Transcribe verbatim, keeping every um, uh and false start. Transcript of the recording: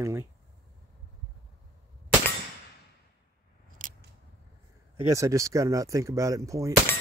I guess I just gotta not think about it and point.